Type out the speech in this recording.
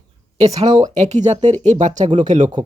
এছাড়াও একই জাতের এই বাচ্চাগুলোকে লক্ষ্য।